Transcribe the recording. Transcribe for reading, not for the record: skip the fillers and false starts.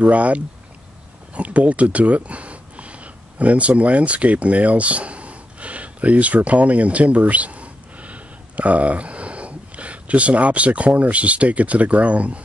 Rod bolted to it, and then some landscape nails I use for pounding in timbers. Just in opposite corners to stake it to the ground.